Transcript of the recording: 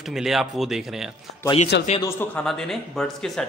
मिले आप वो देख रहे हैं। तो आइए चलते हैं दोस्तों खाना देने बर्ड्स के सेट।